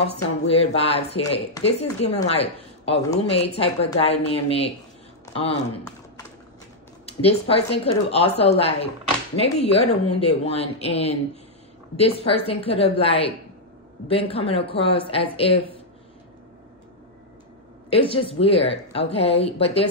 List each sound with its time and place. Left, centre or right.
0.1 s speech: left
5.2 s a sound: centre
7.1 s speech: left
12.2 s speech: left
17.8 s speech: centre